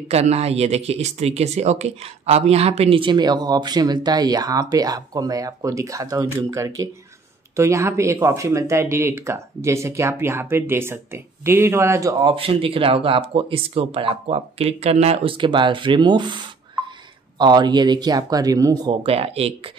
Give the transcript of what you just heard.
करना है। ये देखिए इस तरीके से। ओके, अब यहाँ पे नीचे में एक ऑप्शन मिलता है, यहाँ पे आपको मैं आपको दिखाता हूँ जूम करके। तो यहाँ पे एक ऑप्शन मिलता है डिलीट का, जैसे कि आप यहाँ पे देख सकते हैं। डिलीट वाला जो ऑप्शन दिख रहा होगा आपको, इसके ऊपर आपको आप क्लिक करना है। उसके बाद रिमूव, और ये देखिए आपका रिमूव हो गया एक।